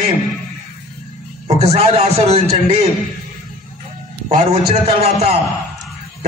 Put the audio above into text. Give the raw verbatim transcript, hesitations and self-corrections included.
ఒకసారి ఆశీర్వదించండి. వారు వచ్చిన తర్వాత.